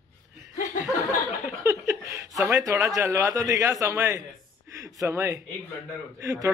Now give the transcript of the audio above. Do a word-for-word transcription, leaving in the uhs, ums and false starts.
समय थोड़ा जलवा तो दिखा, समय समय। एक ब्लंडर हो जाए। थोड़ा।